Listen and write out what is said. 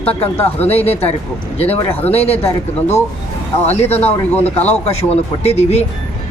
ತಕ್ಕಂಥ 15ನೇ ತಾರೀಕು, ಜನವರಿ 15ನೇ ತಾರೀಕಿನಂದು ಅಲ್ಲಿ ತನಕ ಅವರಿಗೆ ಒಂದು ಕಾಲಾವಕಾಶವನ್ನು ಕೊಟ್ಟಿದ್ದೀವಿ.